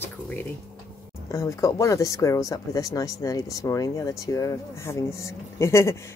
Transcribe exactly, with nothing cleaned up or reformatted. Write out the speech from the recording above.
Really. Uh, we've got one of the squirrels up with us nice and early this morning. The other two are having a